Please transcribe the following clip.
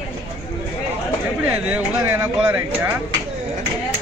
எப்படி அது உலக என்ன கோளாறு ஆயிடுச்சா?